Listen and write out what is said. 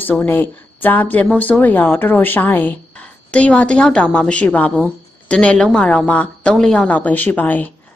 ဆိုးနဲ့ကျားပစ်မုဆိုးတွေကတော့တော်တော်ရှားတယ်။တရွာတယောက်တောင်မှမရှိပါဘူး။တနယ်လုံးမှာတောင်မှ3-4ယောက်လောက်ပဲရှိပါတယ်။